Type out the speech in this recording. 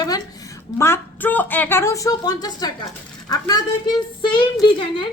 মাত্র 1150 টাকা। আপনারা দেখেন সেম ডিজাইনের।